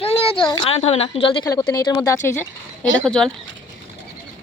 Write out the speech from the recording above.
আর আনতে হবে না, জল দিয়ে খেলা করতে নেই। এটার মধ্যে আছে, এই যে, এই দেখো জল।